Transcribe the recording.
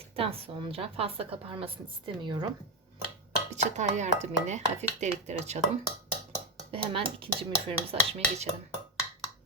Sonra fazla kabarmasını istemiyorum. Bir çatal yardımıyla hafif delikler açalım. Ve hemen ikinci milföyümüzü açmaya geçelim.